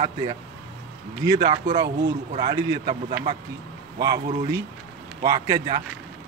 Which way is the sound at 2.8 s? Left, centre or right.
Right.